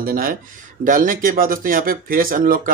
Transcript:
देना है। डालने के बाद दोस्तों यहाँ पे फेस अनलॉक का।